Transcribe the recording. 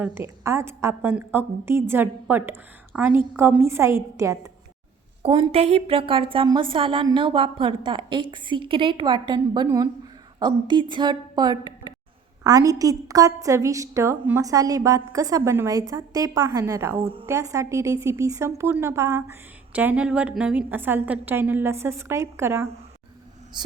करते. आज आपण अगदी झटपट आणि कमी साहित्यात कोणत्याही प्रकारचा मसाला न वापरता एक सिक्रेट वाटण बनवून अगदी झटपट आणि तितकाच चविष्ट मसाले भात कसा बनवायचा ते पाहणार आहोत. त्यासाठी रेसिपी संपूर्ण पहा. चॅनलवर नवीन असाल तर चॅनलला सबस्क्राईब करा.